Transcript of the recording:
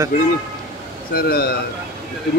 Good evening sir.